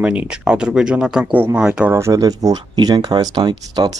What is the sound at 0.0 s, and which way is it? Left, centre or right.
Speech, right.